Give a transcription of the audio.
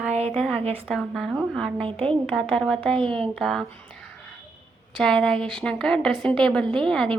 అయితే తాగేస్తూ ఉన్నాను ఆడనైతే. ఇంకా తర్వాత ఇంకా చాయ్ తాగేసినాక డ్రెస్సింగ్ టేబుల్ది అది.